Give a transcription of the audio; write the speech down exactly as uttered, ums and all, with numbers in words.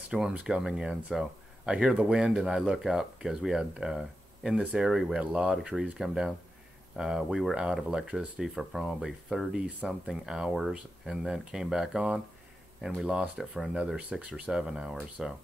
Storm's coming in. So I hear the wind and I look up because we had, uh, in this area, we had a lot of trees come down. Uh, we were out of electricity for probably thirty something hours and then came back on, and we lost it for another six or seven hours. So.